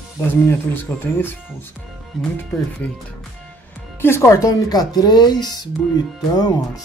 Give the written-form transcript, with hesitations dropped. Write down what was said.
Das miniaturas que eu tenho, esse Fusca. Muito perfeito. Aqui Escortão MK3, bonitão, ó.